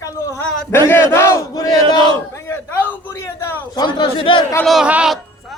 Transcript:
কালো হাত ভেঙে দাও, গুড়িয়ে দাও, ভেঙে দাও, গুড়িয়ে দাও সন্ত্রাসীদের কালো হাত।